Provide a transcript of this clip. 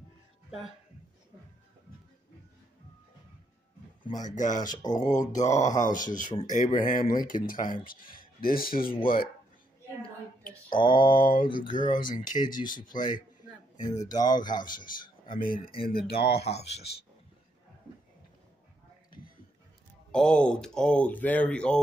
My gosh, old dollhouses from Abraham Lincoln times. This is what all the girls and kids used to play in the dog houses. I mean, in the doll houses. Old, old, very old.